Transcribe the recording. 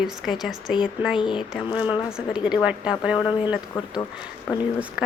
Views काही जास्त येत नाही आहे. त्यामुळे मला असं कधी कधी वाटतं, आपण एवढं मेहनत करतो पण व्ह्यूज का.